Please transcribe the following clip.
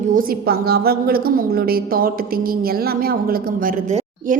யோசிப்பாங்க. அவங்களுக்கும் உங்களுடைய தாட், திங்கிங் எல்லாமே அவங்களுக்கும் வருது.